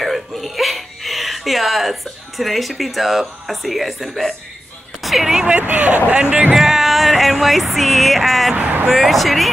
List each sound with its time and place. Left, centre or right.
0.0 s a sound: centre
5.0 s music: centre
5.5 s speech: right
6.5 s music: centre
8.5 s a sound: right
8.8 s music: centre